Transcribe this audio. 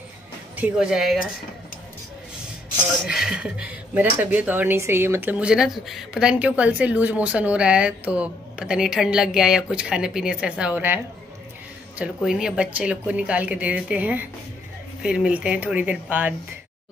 ठीक हो जाएगा। और मेरा तबीयत और नहीं सही है, मतलब मुझे ना पता नहीं क्यों कल से लूज मोशन हो रहा है, तो पता नहीं ठंड लग गया या कुछ खाने पीने से ऐसा हो रहा है। चलो कोई नहीं, अब बच्चे लोग को निकाल के दे देते हैं, फिर मिलते हैं थोड़ी देर बाद।